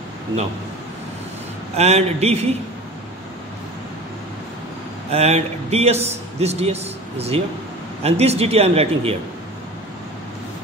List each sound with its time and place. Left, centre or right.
1.8 s a man's voice: right
5.1 s a man's voice: right